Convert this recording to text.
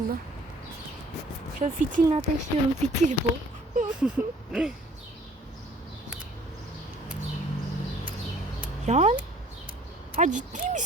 Şöyle fitilini ateşliyorum. Fitil bu. Yani ha ciddi misin?